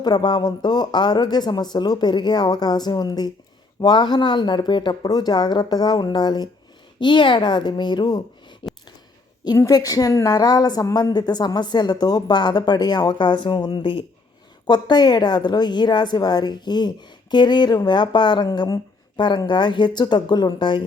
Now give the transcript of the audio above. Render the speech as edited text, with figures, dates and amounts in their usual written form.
ప్రభావంతో ఆరోగ్య సమస్యలు పెరిగే అవకాశం ఉంది. వాహనాలు నడిపేటప్పుడు జాగ్రత్తగా ఉండాలి. ఈ ఏడాది మీరు ఇన్ఫెక్షన్, నరాల సంబంధిత సమస్యలతో బాధపడే అవకాశం ఉంది. కొత్త ఏడాదిలో ఈ రాశి వారికి కెరీర్, వ్యాపారంగం పరంగా హెచ్చు తగ్గులుంటాయి.